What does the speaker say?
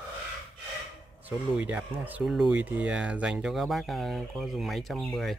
Số lùi đẹp nhé. Số lùi thì dành cho các bác có dùng máy 110.